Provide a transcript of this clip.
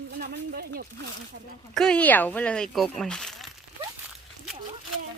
มันบ่ได้หยกแห้งค่ะ คือเหี่ยวไปเลยกกมัน